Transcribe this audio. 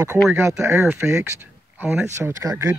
Corey got the air fixed on it, so it's got good